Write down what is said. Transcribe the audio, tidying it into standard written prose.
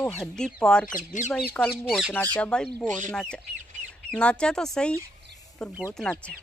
तो हद ही पार कर दी भाई। कल बहुत नाचा भाई, बहुत नाचा, नाचा तो सही पर बहुत नाचा।